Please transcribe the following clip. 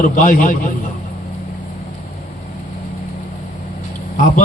बाह्य बदलला. आपण.